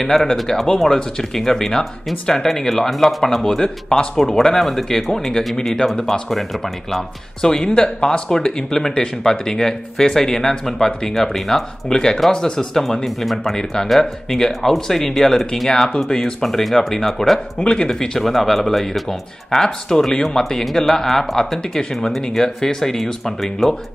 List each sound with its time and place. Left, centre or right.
0.0 s speech: centre
7.4 s speech: centre
17.6 s speech: centre